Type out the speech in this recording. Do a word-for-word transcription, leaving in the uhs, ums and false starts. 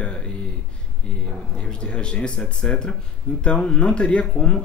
e, e erros de regência, etcétera. Então, não teria como.